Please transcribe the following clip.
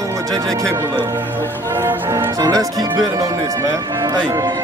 What JJ capable of. So let's keep building on this, man. Hey.